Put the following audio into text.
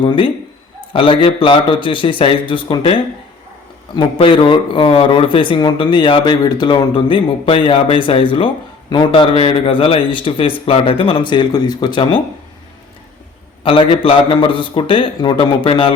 ఉంది. అలాగే ప్లాట్ వచ్చేసి సైజ్ చూసుకుంటే 30 రోడ్ ఫేసింగ్ ఉంటుంది, 50 విడుతులో ఉంటుంది. 30 50 సైజులో 167 గజాల east face plot అయితే మనం సేల్కు తీసుకొచ్చాము. అలాగే ప్లాట్ నెంబర్ చూసుకుంటే 134.